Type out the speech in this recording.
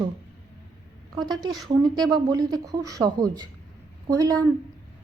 কথাটি শুনিতে বা বলিতে খুব সহজ। কহিলাম,